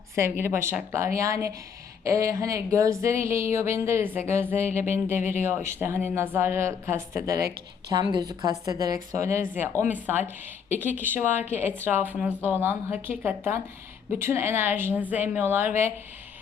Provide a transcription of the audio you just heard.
Sevgili Başaklar. Yani hani gözleriyle yiyor beni deriz ya, gözleriyle beni deviriyor, işte hani nazarı kastederek, kem gözü kastederek söyleriz ya, o misal iki kişi var ki etrafınızda olan hakikaten bütün enerjinizi emiyorlar ve